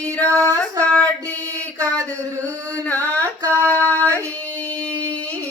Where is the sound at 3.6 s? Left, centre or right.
Right.